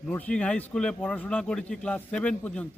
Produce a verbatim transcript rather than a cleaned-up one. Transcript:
Narsingh high স্কুলে পড়াশোনা করেছি ক্লাস সেভেন পর্যন্ত।